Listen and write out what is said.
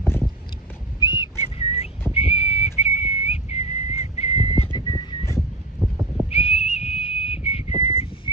(no speech)